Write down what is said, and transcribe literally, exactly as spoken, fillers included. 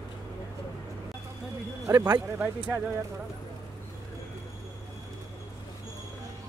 अरे भाई, अरे भाई पीछे आ जाओ यार थोड़ा।